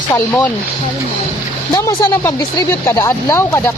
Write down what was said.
Salmon. Salmon. Naman sana pag-distribute kada adlaw, kada.